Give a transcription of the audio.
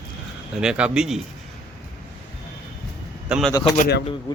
અને એક આ બીજી. તમને તો ખબર છે આપણે.